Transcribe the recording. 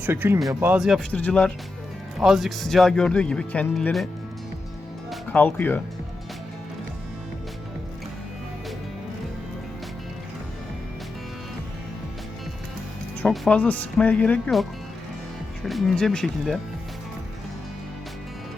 Sökülmüyor. Bazı yapıştırıcılar azıcık sıcağı gördüğü gibi kendileri kalkıyor. Çok fazla sıkmaya gerek yok. Şöyle ince bir şekilde.